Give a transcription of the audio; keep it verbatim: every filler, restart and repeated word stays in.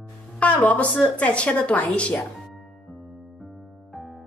把萝卜丝再切的短一些。